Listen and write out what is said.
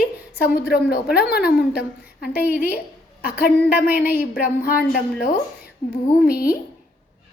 సముద్రం లోపల మనం ఉంటాం. అంటే ఇది అఖండమైన ఈ బ్రహ్మాండంలో భూమి.